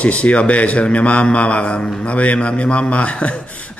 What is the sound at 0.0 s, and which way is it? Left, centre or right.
A man's voice, left.